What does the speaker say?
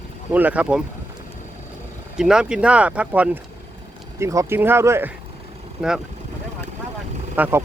นู่นแหละครับผม กินน้ำกินท่าพักผ่อน กินของกินข้าวด้วย นะครับ ขอบ